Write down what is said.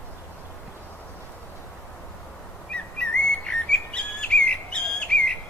(no speech)